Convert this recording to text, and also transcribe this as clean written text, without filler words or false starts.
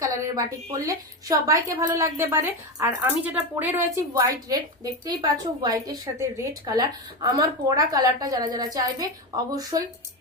কালারের বাটিক পরলে সবাইকে ভালো লাগতে পারে। আর আমি যেটা পরে রয়েছি হোয়াইট রেড, দেখতেই পাচ্ছ হোয়াইটের সাথে রেড কালার। আমার পরা কালারটা যারা যারা চাইবে অবশ্যই।